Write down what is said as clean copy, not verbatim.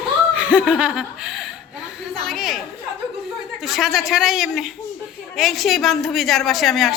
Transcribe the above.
লাগে তো সাজা ছাড়াই এমনি। এই সেই বান্ধবী যার বাসায় আমি।